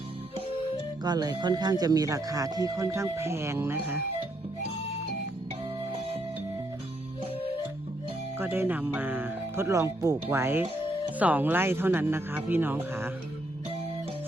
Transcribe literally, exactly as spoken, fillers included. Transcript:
ก็เลยค่อนข้างจะมีราคาที่ค่อนข้างแพงนะคะ ก็ได้นำมาทดลองปลูกไว้สองไร่เท่านั้นนะคะ พี่น้องค่ะ